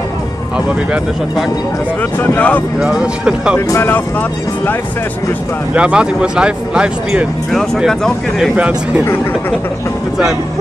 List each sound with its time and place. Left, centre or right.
2.1 s speech: left
2.8 s speech: centre
3.5 s speech: left
5.8 s speech: centre
7.5 s speech: centre
8.5 s speech: centre